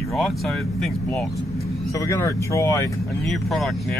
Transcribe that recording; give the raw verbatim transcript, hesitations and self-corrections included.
Right, so the thing's blocked. So we're going to try a new product now.